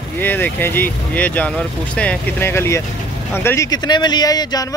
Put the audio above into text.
ये देखें जी, ये जानवर पूछते हैं कितने का लिया। अंकल जी, कितने में लिया है ये जानवर?